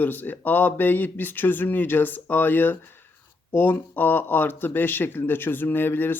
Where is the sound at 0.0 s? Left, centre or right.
Left.